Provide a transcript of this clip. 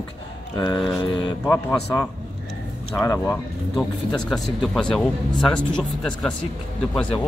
Par rapport à ça, ça n'a rien à voir. Donc Fitness Classique 2.0, ça reste toujours Fitness Classique 2.0.